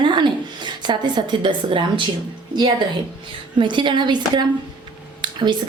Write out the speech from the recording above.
અને સાથે સાથે 10 ગ્રામ જીરું. યાદ રહે, મેથી દાણા 20 ગ્રામ, 20.